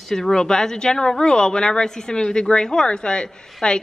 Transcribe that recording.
To the rule, but as a general rule, whenever I see somebody with a gray horse, I